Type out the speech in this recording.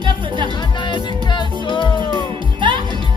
Nge kwenda.